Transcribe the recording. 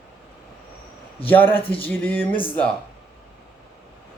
Yaratıcılığımızla.